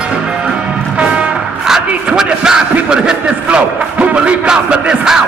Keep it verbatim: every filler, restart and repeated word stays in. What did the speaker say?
I need twenty-five people to hit this floor who believe God for this house.